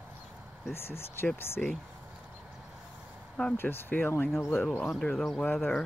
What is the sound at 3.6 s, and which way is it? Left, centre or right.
Speech, left.